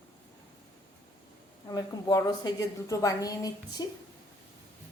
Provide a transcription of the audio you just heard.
আমি এরকম বড় সাইজের দুটো বানিয়ে নিচ্ছি।